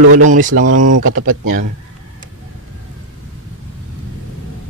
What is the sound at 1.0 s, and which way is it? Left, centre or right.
Speech, right.